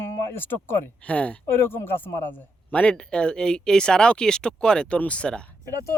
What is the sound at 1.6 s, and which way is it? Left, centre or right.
Speech, left.